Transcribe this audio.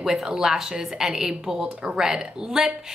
With lashes and a bold red lip.